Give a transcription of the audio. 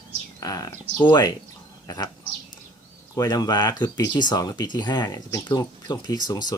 กล้วยนะครับ กล้วยน้ำว้าคือปีที่2ถึงปีที่5เนี่ยจะเป็นช่วงพีคสูงสุด